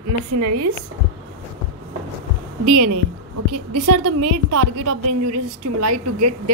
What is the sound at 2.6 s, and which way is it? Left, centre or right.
A woman's voice, right.